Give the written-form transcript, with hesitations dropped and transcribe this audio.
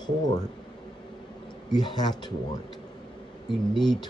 Poor, you have to want. You need to.